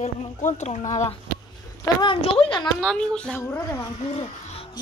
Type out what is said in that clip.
No encuentro nada. Pero vean, yo voy ganando, amigos. La gorra de Mamurro.